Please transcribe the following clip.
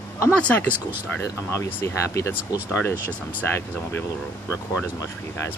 I'm not sad because school started. I'm obviously happy that school started. It's just I'm sad because I won't be able to record as much for you guys.